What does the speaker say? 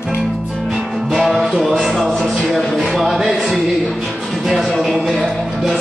Мало кто остался в светлой памяти, в трезвом уме.